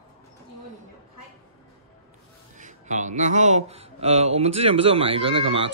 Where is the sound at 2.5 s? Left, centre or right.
Right.